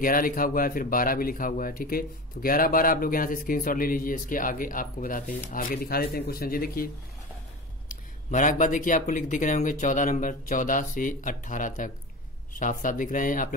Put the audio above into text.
11 लिखा हुआ है, फिर 12 भी लिखा हुआ है, ठीक है। तो 11 12 आप लोग यहाँ से स्क्रीनशॉट ले लीजिए। इसके आगे आपको बताते हैं, आगे दिखा देते हैं क्वेश्चन जी। देखिए 12 के बाद देखिए आपको लिख दिख रहे होंगे 14 नंबर, 14 से 18 तक साफ साफ दिख रहे हैं आप।